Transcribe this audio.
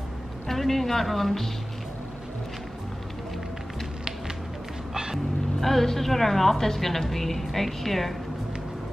I haven't even gotten one. Oh, this is what our mouth is gonna be, right here.